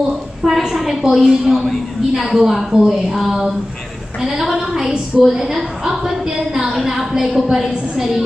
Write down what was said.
Para sa akin po, yun yung ginagawa ko eh. Naalala ko nung high school and up until now, ina-apply ko pa rin sa sarili.